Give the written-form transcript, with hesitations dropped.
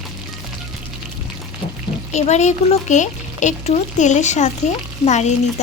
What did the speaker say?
এবার এগুলোকে একটু তেলের সাথে নাড়িয়ে নিতে।